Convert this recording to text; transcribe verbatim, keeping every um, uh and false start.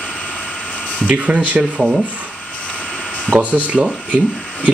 Differential form of Gauss's law in.